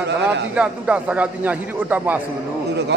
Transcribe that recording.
သနာသီလသုတသာဂပညာဟိရိဩတ္တပဆိုလို့။